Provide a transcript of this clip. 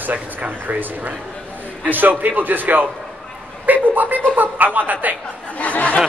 Seconds, kind of crazy, right? And so people just go, beep, boop, boop, beep, boop, boop, I want that thing.